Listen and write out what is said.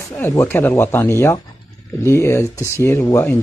الوكالة الوطنية للتسيير.